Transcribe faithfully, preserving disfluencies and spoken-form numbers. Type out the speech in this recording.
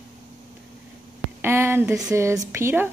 And this is Peeta.